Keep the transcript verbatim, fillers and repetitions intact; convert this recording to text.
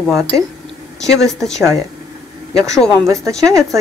Чи вистачає. Якщо вам вистачає, це